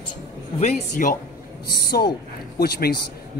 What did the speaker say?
With your soul, which means.